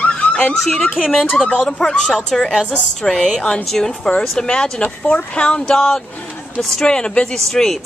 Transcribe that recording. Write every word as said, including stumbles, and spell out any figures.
And Cheetah came into the Baldwin Park shelter as a stray on June first. Imagine a four-pound dog, a stray on a busy street.